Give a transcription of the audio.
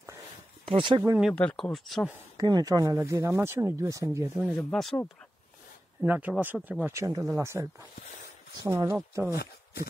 Proseguo il mio percorso, qui mi trovo nella diramazione di due sentieri, uno che va sopra e l'altro va sotto, qua al centro della selva. Sono le 8.